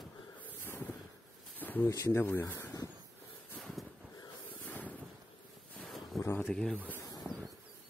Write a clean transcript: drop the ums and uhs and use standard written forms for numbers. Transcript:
Bunun içinde bu ya. Burada gel.